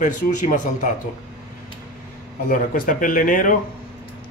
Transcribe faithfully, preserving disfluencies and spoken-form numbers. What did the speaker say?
Per sushi ma saltato. Allora, questa pelle nero.